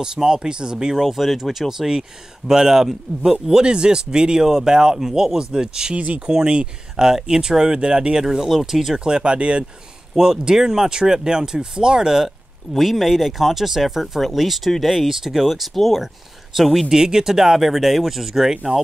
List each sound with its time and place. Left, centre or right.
0.0 s speech: centre
1.0 s speech: centre
5.9 s speech: right
6.3 s speech: right
9.0 s speech: right
10.1 s speech: centre
12.7 s speech: centre
16.9 s speech: centre